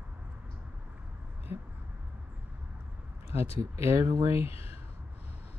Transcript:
Yep. Apply to everywhere.